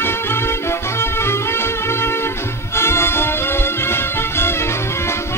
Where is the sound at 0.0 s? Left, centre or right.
Left.